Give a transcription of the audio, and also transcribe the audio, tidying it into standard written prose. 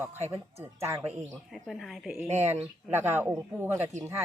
อกให้เพิ่นจืดจางไปเอง ให้เพิ่นหายไปเอง แมนแล้วก็องค์ปู่เพิ่นก็ทิมท่า